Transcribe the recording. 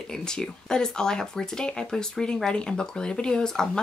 into. That is all I have for today. I post reading, writing, and book related videos on